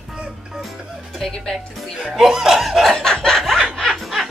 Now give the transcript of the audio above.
Take it back to zero.